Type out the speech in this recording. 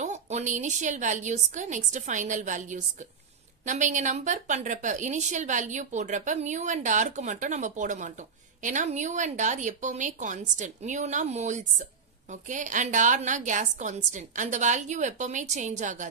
ஒன்னு initial வேல்யூஸ்க்கு, next final வேல்யூஸ்க்கு. நம்ம இங்க நம்பர் பண்றப்ப, இனிஷியல் வேல்யூ போடுறப்ப மியூ அண்ட் ஆர்க்கு மட்டும் நம்ம போட மாட்டோம். ஏன்னா mu and R எப்பவுமே constant. மியூனா moles, okay, and ஆர்னா case constant. அந்த வேல்யூ எப்பவுமே சேஞ்ச் ஆகாது.